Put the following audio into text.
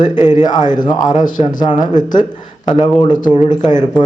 Area ആയിരുന്നു. ആ resistance ആണ് വിത്ത് നല്ല വോളിയത്തോടുകൂടി കയറിപ്പോയത്.